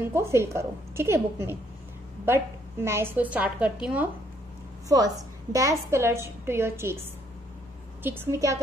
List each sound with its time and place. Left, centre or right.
0.1 s a woman's voice: centre
8.0 s a woman's voice: centre